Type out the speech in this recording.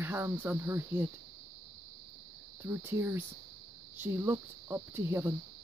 Hands on her head. Through tears, she looked up to heaven.